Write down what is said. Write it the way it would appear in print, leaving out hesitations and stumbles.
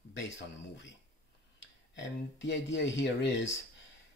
based on a movie. And the idea here is